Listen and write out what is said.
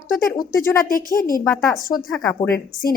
ভক্তদের উত্তেজনা দেখে নির্মাতা শ্রদ্ধা কাপুরের।